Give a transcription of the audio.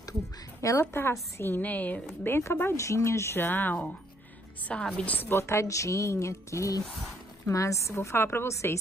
Ela tá assim, né? Bem acabadinha já, ó. Sabe? Desbotadinha aqui. Mas vou falar pra vocês.